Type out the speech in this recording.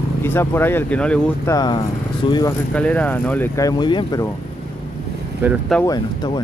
Quizá por ahí al que no le gusta subir bajo escalera no le cae muy bien, pero está bueno, está bueno.